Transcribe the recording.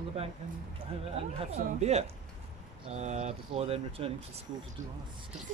The bank and have some beer before then returning to school to do our stuff.